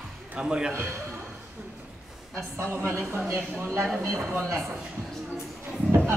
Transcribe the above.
Amma gapir. Assalomu alaykum, mehmonlar, mezbonlar.